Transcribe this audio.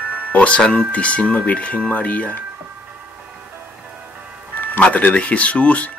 Oh Santísima Virgen María, Madre de Jesús